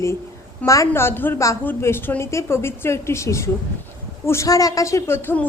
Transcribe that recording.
মার নধর বাহুর বেষ্টনীতে পবিত্র একটি শিশু। উষার আকাশের প্রথম।